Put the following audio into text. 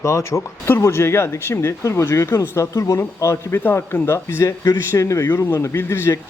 Daha çok. Turbocuya geldik. Şimdi Turbocu Gökhan Usta turbonun akıbeti hakkında bize görüşlerini ve yorumlarını bildirecek.